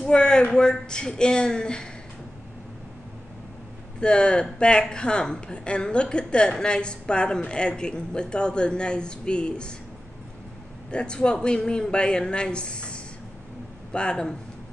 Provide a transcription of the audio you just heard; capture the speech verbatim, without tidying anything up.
Where I worked in the back hump, and look at that nice bottom edging with all the nice V's. That's what we mean by a nice bottom.